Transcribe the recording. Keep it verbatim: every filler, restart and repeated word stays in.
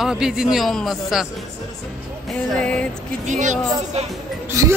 Abi dinliyor olmasa. Evet, gidiyor. Rüya.